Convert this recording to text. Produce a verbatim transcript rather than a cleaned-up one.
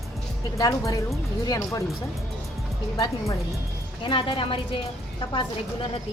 એક ડાલું ભરેલું યુરિયાનું પડ્યું છે એવી બાતમી મળેલી. એના આધારે અમારી જે તપાસ રેગ્યુલર હતી.